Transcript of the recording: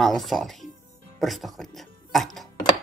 Malo soli. Prstohvat. Eto.